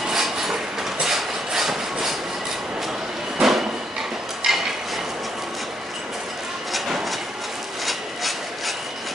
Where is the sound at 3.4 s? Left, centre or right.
Centre.